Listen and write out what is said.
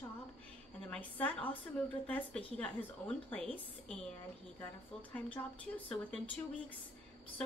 Job. And then my son also moved with us, but he got his own place and he got a full-time job too. So within 2 weeks, so